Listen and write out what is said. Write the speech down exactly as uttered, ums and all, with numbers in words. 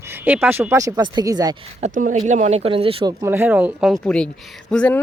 এই পাশ পাশে পাশ থেকেই যায়। আর তোমরা এগুলো মনে করেন যে শোক মনে হয় রং রংপুরে, বুঝেন।